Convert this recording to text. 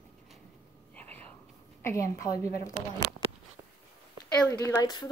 There we go. Again, probably be better with the light. LED lights for the